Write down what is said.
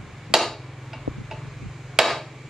(no speech)